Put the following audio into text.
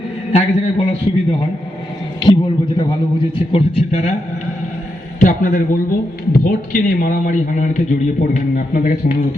এক জায়গায় বলার সুবিধা হয়, কি বলবো, যেটা ভালো বুঝেছে করেছে তারা। তো আপনাদের বলবো, ভোটকে নিয়ে মারামারি হানাহানিতে জড়িয়ে পড়বেন না, আপনাদের কাছে অনুরোধ।